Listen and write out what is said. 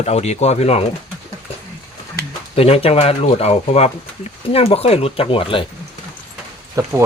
เอาดีกว่าพี่น้อง เป็นหยังจังว่ารูดเอาเพราะว่า ยังบ่เคยหลุดจากงวดเลย ตะปู